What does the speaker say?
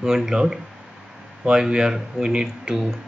Wind load. Why we need to